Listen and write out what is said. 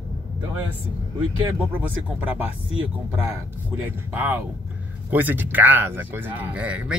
Então é assim, o IKEA é bom pra você comprar bacia, comprar colher de pau. Coisa de casa, coisa de... É,